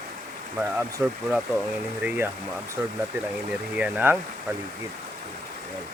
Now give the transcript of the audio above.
Ma-absorb po nato ang enerhiya, ma-absorb natin ang enerhiya ng paligid. Ayan.